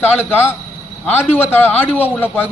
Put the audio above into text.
Taluka RDO உள்ள.